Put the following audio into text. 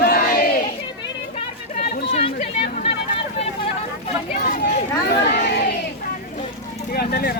ప్రతి బీడీ కార్మికురాలకు ఆంక్షలు లేకుండానే 4,016 రూపాయలు.